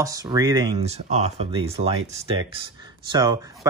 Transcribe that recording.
Readings off of these light sticks. So, but